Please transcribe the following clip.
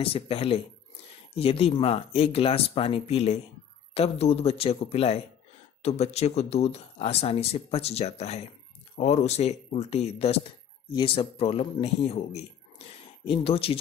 से पहले यदि माँ एक गिलास पानी पी ले तब दूध बच्चे को पिलाए तो बच्चे को दूध आसानी से पच जाता है और उसे उल्टी, दस्त ये सब प्रॉब्लम नहीं होगी। इन दो चीज़ों।